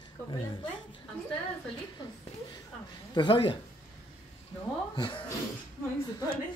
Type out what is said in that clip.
¿Cómo les fue? ¿A ustedes solitos? ¿Usted sabía? No. No.